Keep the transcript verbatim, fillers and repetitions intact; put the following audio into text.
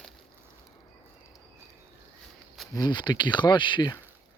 В, в такі хащі.